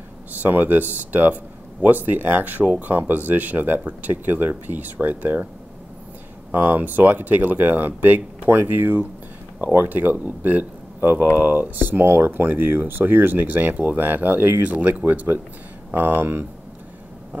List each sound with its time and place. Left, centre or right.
0.3 s speech: right
6.5 s speech: right